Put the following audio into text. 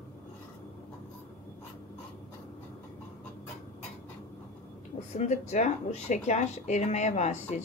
Isındıkça bu şeker erimeye başlayacak.